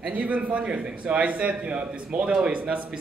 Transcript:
And even funnier thing. So I said, this model is not specific.